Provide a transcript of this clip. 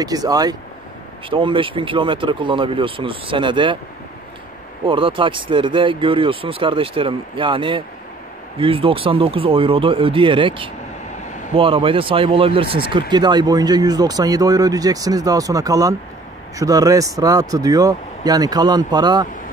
8 ay, işte 15.000 kilometre kullanabiliyorsunuz senede. Orada taksitleri de görüyorsunuz kardeşlerim. Yani 199 euro da ödeyerek bu arabayı da sahip olabilirsiniz. 47 ay boyunca 197 euro ödeyeceksiniz. Daha sonra kalan, şu da Restrate diyor. Yani kalan para.